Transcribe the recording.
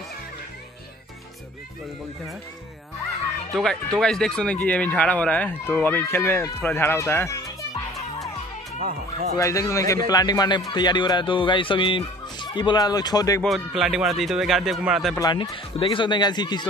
तो गाइस देख सकते हैं कि अभी झाड़ा हो रहा है, तो अभी खेल में थोड़ा झाड़ा होता है। तो गाइस देख सकते हैं कि अभी प्लांटिंग मारने की तैयारी हो रहा है। तो गाइस अभी ये बोला लोग 6 देख प्लांटिंग मारते हैं, तो 11 देख मारता है प्लांटिंग। तो देख सकते हैं गाइस कि किस।